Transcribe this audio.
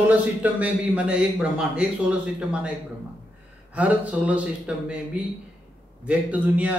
Solar system में भी माने एक ब्रह्मांड, एक सोलर सिस्टम माने एक ब्रह्मांड। हर सोलर सिस्टम में भी व्यक्त दुनिया,